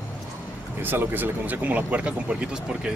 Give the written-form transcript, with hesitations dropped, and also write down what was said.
Es a lo que se le conoce como la puerca con puerquitos porque